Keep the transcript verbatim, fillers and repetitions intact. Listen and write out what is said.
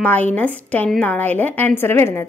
Minus ten ആണ് അതിൽ answer വരുന്നത്.